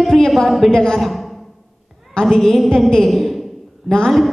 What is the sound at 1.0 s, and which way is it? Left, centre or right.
Speech, centre.